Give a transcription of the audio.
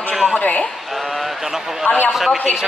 মহোদয়ে। Jonosabha, sé meeting.